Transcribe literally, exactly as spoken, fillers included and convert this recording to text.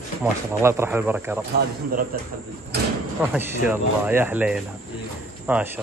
ما شاء الله، الله يطرح البركة يا رب. هذه انضربت ادخل. ما شاء الله يا حليلها. ما شاء.